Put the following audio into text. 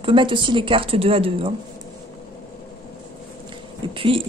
On peut mettre aussi les cartes 2 à 2. Hein. Et puis,